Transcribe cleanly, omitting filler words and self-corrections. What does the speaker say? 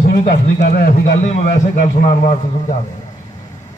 وی گھٹ نہیں کر رہے، ایسی گل نہیں، میں ویسے گل سنان واسطے سمجھا رہیا۔